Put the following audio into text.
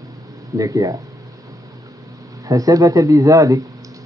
Nekire. Fesebete bizalik.